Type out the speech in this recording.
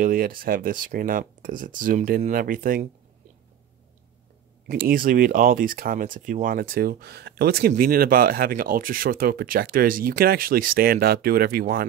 Really, I just have this screen up because it's zoomed in and everything. You can easily read all these comments if you wanted to. And what's convenient about having an ultra short throw projector is you can actually stand up, do whatever you want.